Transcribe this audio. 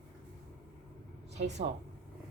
ใช้ศอก